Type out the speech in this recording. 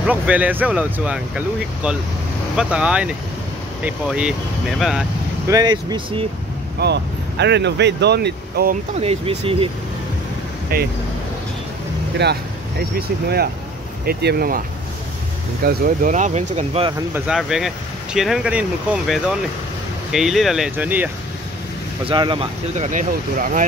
Vlog ve leh zeuh lo chuan ka lu hi kawlh vat a ngai a ni. Hei pawh hi meh vat a ngai. Tunah hian HBC aw an renovate dawn ni awm tak a ni HBC hi. Hei tina HBC hnuaiah ATM lamah an kal zuai dawn a, vawiin chu kan va han bazar ve nge. Thian hian kan inhmu khawm ve dawn a ni. Keilila leh Johnny a bazar lamah thil te kan ei ho turah a ngai.